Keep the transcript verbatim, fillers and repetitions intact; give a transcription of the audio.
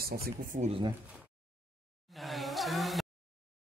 São cinco furos, né?